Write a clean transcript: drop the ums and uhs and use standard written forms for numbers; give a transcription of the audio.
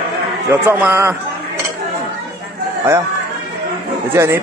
有中吗？哎呀，你这你。